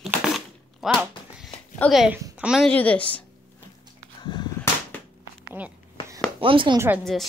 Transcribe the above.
Wow. Okay, I'm gonna do this. Dang it. Well, I'm just gonna try this.